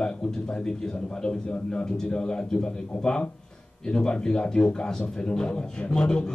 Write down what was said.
Écoutez pas des pièces, nous pas dormir dans tout dans radio, pas de compas. Et nous pas rater occasion faire nous la matin.